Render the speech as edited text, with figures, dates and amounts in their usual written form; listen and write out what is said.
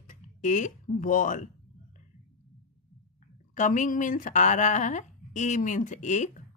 A ball. Coming means आ रहा है, ए means एक।